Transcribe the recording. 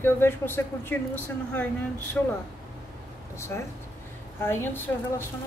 Eu vejo que você continua sendo rainha do seu lar, tá certo? Rainha do seu relacionamento.